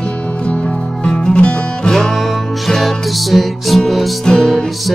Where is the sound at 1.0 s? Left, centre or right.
Centre.